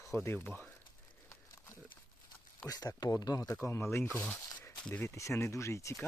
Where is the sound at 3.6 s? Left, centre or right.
Left.